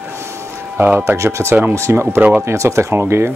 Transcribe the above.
Takže přece jenom musíme upravovat něco v technologii.